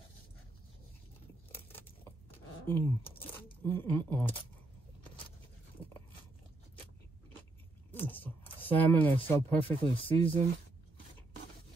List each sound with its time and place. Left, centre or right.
1.5 s a sound: centre
2.6 s speech: centre
7.9 s speech: centre